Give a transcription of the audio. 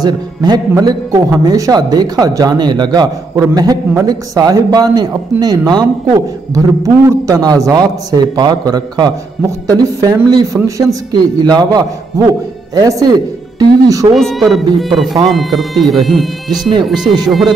महक मलिक को हमेशा देखा जाने लगा और महक मलिक साहिबा ने अपने नाम को भरपूर तनाज़ात से पाक रखा। मुख्तलिफ फैमिली फंक्शंस के अलावा वो ऐसे टीवी शोज़ पर भी परफॉर्म करती रहीं जिसने उसे शोहरत।